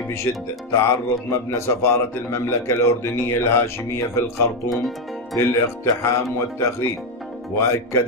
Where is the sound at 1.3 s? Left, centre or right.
Left.